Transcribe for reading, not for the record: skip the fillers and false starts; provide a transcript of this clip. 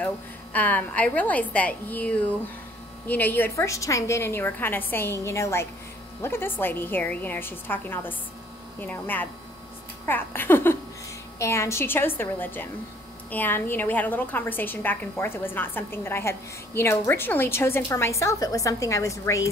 I realized that you had first chimed in and you were kind of saying, you know, like, look at this lady here, you know, she's talking all this, you know, mad crap. And she chose the religion. And, you know, we had a little conversation back and forth. It was not something that I had, you know, originally chosen for myself. It was something I was raised.